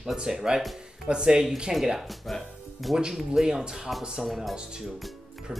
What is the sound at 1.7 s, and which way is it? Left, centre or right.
Speech, centre.